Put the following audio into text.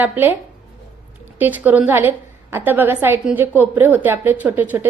आपले स्टिच करून झालेत. आता बघा, साईडने जे कोपरे होते आपले छोटे छोटे.